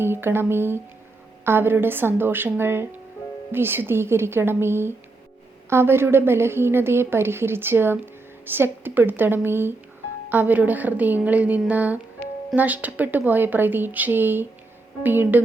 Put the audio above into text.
നീക്കണമേ. അവരുടെ സന്തോഷങ്ങൾ വിശുദ്ധീകരിക്കണമേ. അവരുടെ ബലഹീനതയെ പരിഹരിച്ച് ശക്തിപ്പെടുത്തണമേ. അവരുടെ ഹൃദയങ്ങളിൽ നിന്ന് നഷ്ടപ്പെട്ടു പോയ പ്രതീക്ഷയെ വീണ്ടും.